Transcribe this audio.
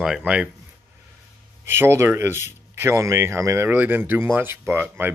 Night. My shoulder is killing me. I mean, I really didn't do much, but my